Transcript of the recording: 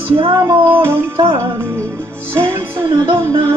Siamo lontani, senza una donna.